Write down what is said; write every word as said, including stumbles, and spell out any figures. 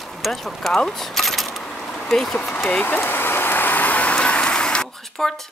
Best wel koud. Beetje op gekeken. Gesport.